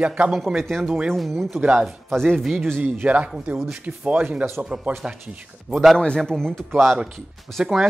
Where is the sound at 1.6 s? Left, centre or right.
Centre.